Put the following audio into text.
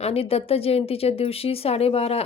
आणि दत्त जयंतीच्या दिवशी 12:30.